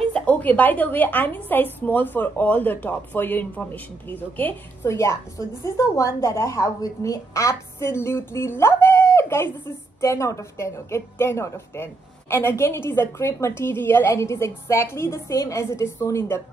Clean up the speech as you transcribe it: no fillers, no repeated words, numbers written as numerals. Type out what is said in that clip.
Okay, by the way, I'm in size small for all the top, for your information, please. Okay, so yeah, so this is the one that I have with me. Absolutely love it, guys. This is 10 out of 10. Okay, 10 out of 10. And again, it is a crepe material and it is exactly the same as it is shown in the